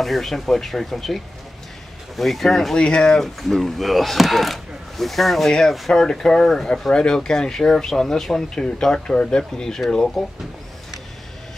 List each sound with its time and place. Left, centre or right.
0.0 s speech: centre
2.8 s speech: centre
3.4 s speech: centre
8.6 s speech: centre